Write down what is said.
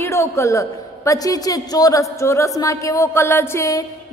પીળો કલર. પછી છે ચોરસ. ચોરસમાં કેવો કલર છે?